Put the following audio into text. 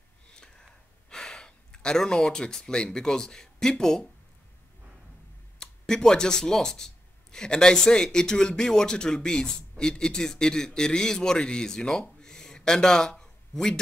I don't know what to explain, because people are just lost. And I say it will be what it will be. It is what it is, you know. And we